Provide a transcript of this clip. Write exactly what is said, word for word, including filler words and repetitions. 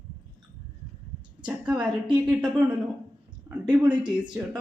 ചക്ക വരട്ടിയൊക്കെ ഇട്ടപ്പോൾ ഉണ്ടല്ലോ അടിപൊളി ടേസ്റ്റ് കേട്ടോ.